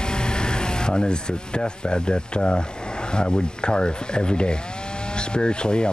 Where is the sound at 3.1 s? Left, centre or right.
Left.